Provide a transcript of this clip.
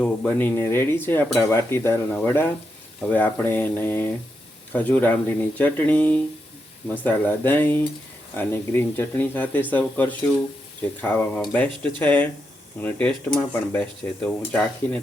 તો બનીને રેડી છે આપણા વાટી દાળના વડા. હવે આપણે એને ખજૂર આમલીની ચટણી, મસાલા દહીં અને ગ્રીન ચટણી સાથે સર્વ કરશું, જે ખાવામાં બેસ્ટ છે અને ટેસ્ટમાં પણ બેસ્ટ છે. તો હું ચાખીને.